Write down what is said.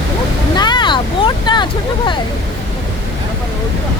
না, বোট না ছোট ভাই।